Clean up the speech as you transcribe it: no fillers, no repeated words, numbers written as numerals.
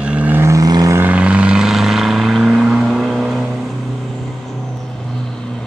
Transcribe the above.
(no speech)